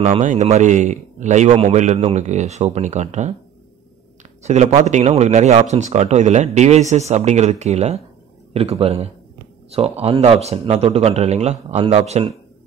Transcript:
பண்ணாமல் இந்த மாதிரி லைவாக மொபைல்லேருந்து உங்களுக்கு ஷோ பண்ணி காட்டுறேன். ஸோ இதில் பார்த்துட்டிங்கன்னா உங்களுக்கு நிறைய ஆப்ஷன்ஸ் காட்டும். இதில் டிவைசஸ் அப்படிங்கிறது கீழே இருக்குது பாருங்கள். ஸோ அந்த ஆப்ஷன் நான் தொட்டு காட்டுறேன் இல்லைங்களா, அந்த ஆப்ஷன்.